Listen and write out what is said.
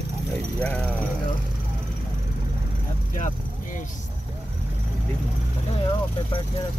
Ayan. Ano? Dapdap East. Ano yun? May partner.